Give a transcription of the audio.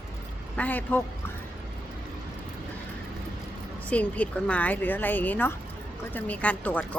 ไม่ให้พก สิ่งผิดกฎหมายหรืออะไรอย่างนี้เนาะก็จะมีการตรวจก่อน